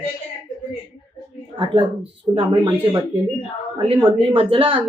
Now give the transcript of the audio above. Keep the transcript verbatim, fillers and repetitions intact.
అట్లా చూసుకుంటే అమ్మాయి మంచిగా బతికింది. మళ్ళీ మొన్న ఈ మధ్యలో.